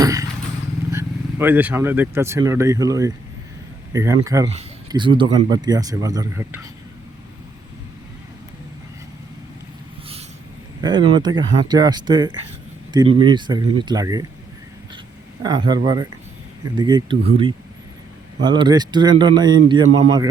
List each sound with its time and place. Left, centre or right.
0.0 s vehicle: centre
0.9 s speech: centre
10.8 s speech: centre
15.4 s speech: centre